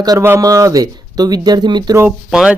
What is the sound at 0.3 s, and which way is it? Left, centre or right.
Speech, right.